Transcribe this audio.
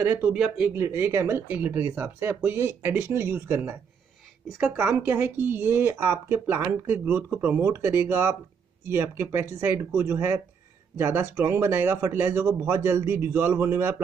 है तो भी आप 1 ml 1 litre के हिसाब से आपको ये एडिशनल यूज़ करना है। इसका काम क्या है कि ये आपके प्लांट के ग्रोथ को प्रमोट करेगा, ये आपके पेस्टिसाइड को जो है ज़्यादा स्ट्रॉन्ग बनाएगा, फर्टिलाइज़र को बहुत जल्दी डिजॉल्व होने में।